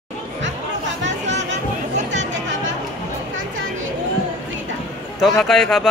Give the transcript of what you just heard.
앞으로 가봐, 수아가. 꽃한테 가봐. 천천히. 오, 움직이다. 더 가까이 가봐.